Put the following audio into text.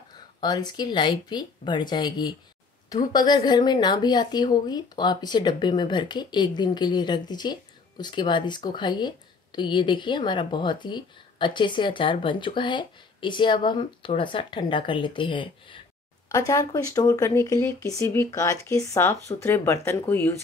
और इसकी लाइफ भी बढ़ जाएगी। धूप अगर घर में ना भी आती होगी तो आप इसे डब्बे में भर के एक दिन के लिए रख दीजिए, उसके बाद इसको खाइए। तो ये देखिए हमारा बहुत ही अच्छे से अचार बन चुका है। इसे अब हम थोड़ा सा ठंडा कर लेते हैं। अचार को स्टोर करने के लिए किसी भी कांच के साफ सुथरे बर्तन को यूज।